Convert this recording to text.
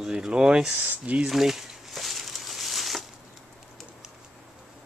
Os vilões Disney.